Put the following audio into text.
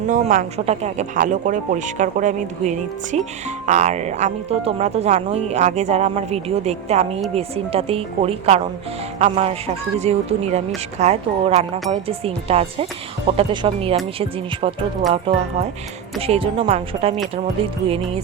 মাংসটাকে আগে ভালো করে পরিষ্কার করে আমি ধুয়ে নিচ্ছি। আর আমি তো, তোমরা তো জানোই, আগে যারা আমার ভিডিও দেখতে, আমি এই বেসিনটাতেই করি, কারণ আমার শাশুড়ি যেহেতু নিরামিষ খায়, তো রান্নাঘরের যে সিঙ্কটা আছে ওটাতে সব নিরামিষের জিনিসপত্র ধোয়া টোয়া হয়, তো সেই জন্য মাংসটা আমি এটার মধ্যেই ধুয়ে নিয়েছি।